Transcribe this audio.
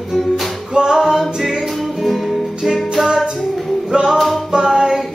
ความจริง ที่เธอทิ้งเราไป